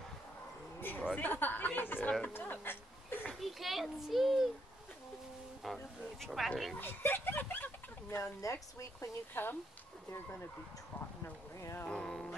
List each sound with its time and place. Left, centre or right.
0.7 s a sound: left
1.1 s speech: left
3.3 s a child's voice: centre
5.6 s a child's voice: centre
6.8 s speech: left
8.1 s speech: left
9.3 s speech: left
11.9 s music: centre